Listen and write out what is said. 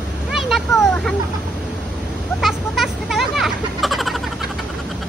Ay nako, kutas-kutas na talaga.